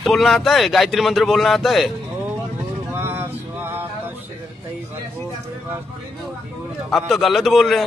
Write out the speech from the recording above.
बोलना आता है? गायत्री मंत्र बोलना आता है? आप तो गलत बोल रहे हैं।